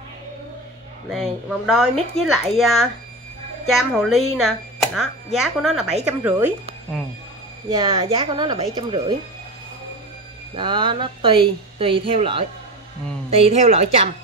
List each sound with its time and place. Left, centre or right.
1.1 s speech: centre
4.1 s speech: centre
7.7 s speech: centre
10.5 s speech: centre